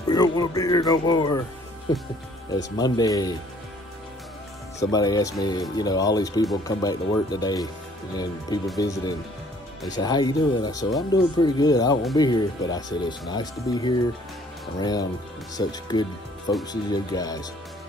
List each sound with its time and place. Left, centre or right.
0.1 s speech: centre
2.5 s speech: centre
4.7 s speech: centre
8.7 s speech: centre